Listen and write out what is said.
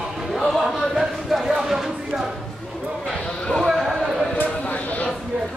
يا أبو أحمد لا تفتح يا أخي، ابوس إيدك. هو هلا.